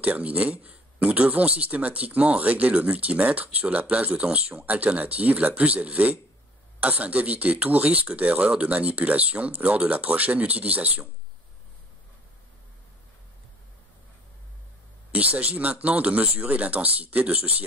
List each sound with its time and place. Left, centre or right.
0.0 s a man's voice: right
15.1 s a man's voice: right